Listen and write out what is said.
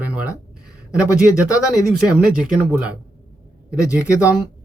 વાળા. અને પછી એ જતા હતા ને એ દિવસે એમણે જેકેને બોલાવ્યો. એટલે જેકે તો આમ.